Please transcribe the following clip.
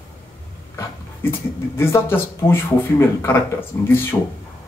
There's not just push for female characters in this show.